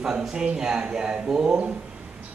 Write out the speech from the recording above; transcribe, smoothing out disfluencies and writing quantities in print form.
Phần xây nhà dài 4.